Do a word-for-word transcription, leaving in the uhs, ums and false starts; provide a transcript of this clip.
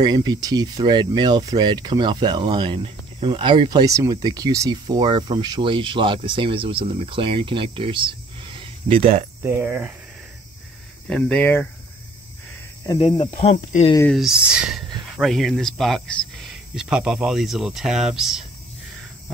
M P T thread, male thread, coming off that line. And I replaced them with the Q C four from Swagelok, the same as it was on the McLaren connectors. Did that there and there. And then the pump is right here in this box. You just pop off all these little tabs.